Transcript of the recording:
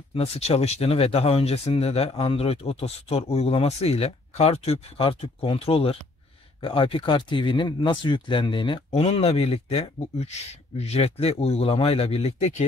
Nasıl çalıştığını ve daha öncesinde de Android Auto Store uygulaması ile CarTube, CarTube Controller ve IP Car TV'nin nasıl yüklendiğini, onunla birlikte bu 3 ücretli uygulamayla birlikte ki